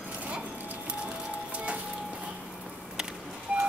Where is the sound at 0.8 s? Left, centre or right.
Right.